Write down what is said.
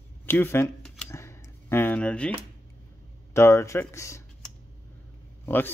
Cufant, Energy, Dartrix, Lux.